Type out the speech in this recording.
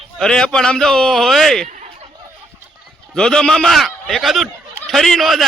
અરે પણ આમ જો, હોય જોજો મામા, એકાદું ઠરી ન જાય.